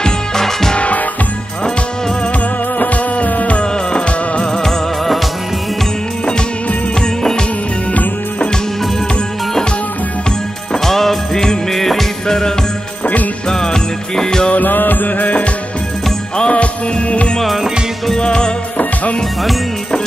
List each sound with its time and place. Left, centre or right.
0.0 s music: centre
2.8 s music: left
3.5 s music: left
4.6 s music: centre
7.0 s music: left
7.9 s music: left
10.7 s music: centre
13.0 s music: left
13.5 s music: left
14.5 s music: left
16.3 s music: left
17.5 s music: centre
18.2 s music: left